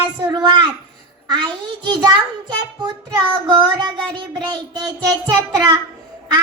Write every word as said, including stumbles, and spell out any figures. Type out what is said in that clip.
सुरुवात. आई जिजाऊंचे पुत्र, गोरगरीब रयतेचे छत्र.